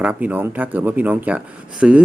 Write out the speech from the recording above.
ครับพี่น้องถ้าเกิดว่าพี่น้องจะซื้อ